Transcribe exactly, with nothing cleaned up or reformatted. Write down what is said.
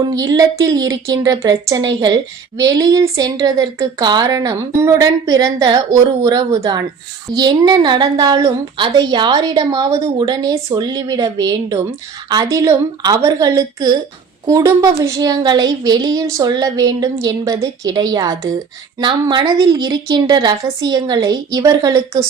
உன் இல்லத்தில் இருக்கின்ற பிரச்சனைகள் வெளியில் சென்றதற்கு காரணம் உன்னுடன் பிறந்த ஒரு உறவுதான். என்ன நடந்தாலும் அதை யாரிடமாவது உடனே சொல்லிவிட வேண்டும். அதிலும் அவர்களுக்கு குடும்ப விஷயங்களை வெளியில் சொல்ல வேண்டும் என்பது கிடையாது. நம் மனதில் இருக்கின்ற ரகசியங்களை இவர்களுக்கு.